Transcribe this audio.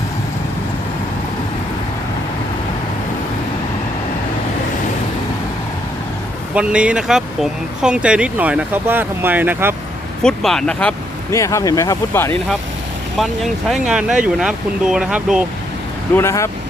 วันนี้นะครับผมข้องใจนิดหน่อยนะครับว่าทำไมนะครับฟุตบาทนะครับเนี่ยครับเห็นไหมครับฟุตบาทนี้นะครับ มันยังใช้งานได้อยู่นะครับ คุณดูนะครับดูนะครับ